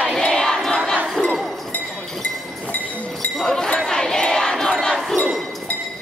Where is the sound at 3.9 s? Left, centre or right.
Centre.